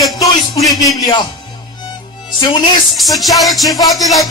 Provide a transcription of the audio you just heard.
Doi, spune Biblia, se unesc să ceară ceva de la